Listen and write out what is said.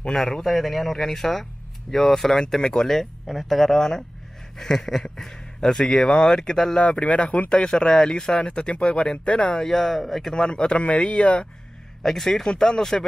Una ruta que tenían organizada. Yo solamente me colé en esta caravana. Así que vamos a ver qué tal la primera junta que se realiza en estos tiempos de cuarentena. Ya hay que tomar otras medidas, hay que seguir juntándose.